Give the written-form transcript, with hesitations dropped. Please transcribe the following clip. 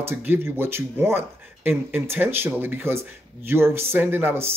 To give you what you want intentionally, because you're sending out a